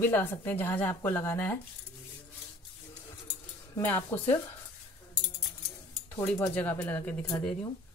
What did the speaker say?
भी लगा सकते हैं जहाँ जहाँ आपको लगाना है। मैं आपको सिर्फ थोड़ी बहुत जगह पे लगा के दिखा दे रही हूँ।